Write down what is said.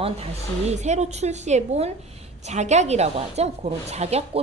다시 새로 출시해본 작약이라고 하죠. 그런 작약꽃.